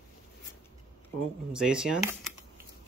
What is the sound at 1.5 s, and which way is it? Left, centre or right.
Speech, centre.